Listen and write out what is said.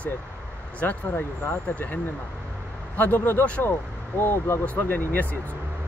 Se zatvaraju vrata džehennema. Pa dobrodošao, o blagoslovljeni mjesecu.